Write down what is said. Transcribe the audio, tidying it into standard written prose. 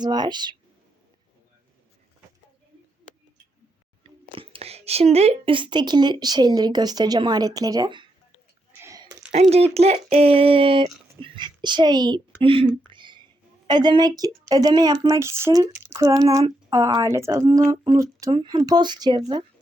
Var. Şimdi üstteki şeyleri göstereceğim, aletleri. Öncelikle ödeme yapmak için kullanılan o alet, adını unuttum. POS cihazı.